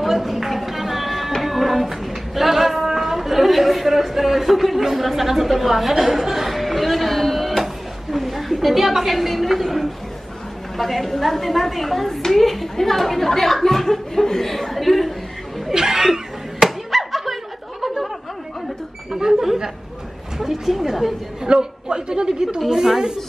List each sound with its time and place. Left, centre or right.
0.0 s a sound: centre
1.4 s music: centre
2.9 s a sound: centre
10.8 s a woman's voice: centre
14.5 s speech: centre
15.7 s slap: centre
17.8 s a sound: centre
19.4 s speech: centre
21.5 s a woman's voice: right
22.7 s speech: centre